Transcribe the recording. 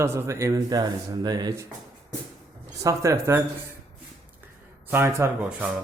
Hazırda evin dəhlizindəyik. Sağ tərəfdə sanitar qovşağıdır.